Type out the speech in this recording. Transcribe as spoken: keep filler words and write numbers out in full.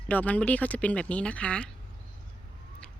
ดอกมัลเบอรี่เขาจะเป็นแบบนี้นะคะ